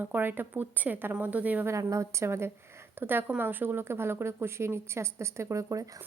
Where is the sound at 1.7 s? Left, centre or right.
Right.